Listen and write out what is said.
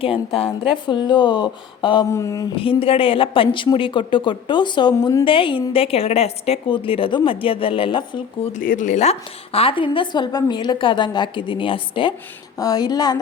ಅಂತ ಅಂದರೆ ಫುಲ್ಲು ಹಿಂದ್ಗಡೆ ಎಲ್ಲ ಪಂಚ್ಮುಡಿ ಕೊಟ್ಟು ಕೊಟ್ಟು, ಸೊ ಮುಂದೆ ಹಿಂದೆ ಕೆಳಗಡೆ ಅಷ್ಟೇ ಕೂದಲಿರೋದು, ಮಧ್ಯದಲ್ಲೆಲ್ಲ ಫುಲ್ ಕೂದಲು ಇರಲಿಲ್ಲ. ಆದ್ದರಿಂದ ಸ್ವಲ್ಪ ಮೇಲಕ್ಕಾದಂಗೆ ಹಾಕಿದ್ದೀನಿ ಅಷ್ಟೇ. ಇಲ್ಲ ಅಂದರೆ.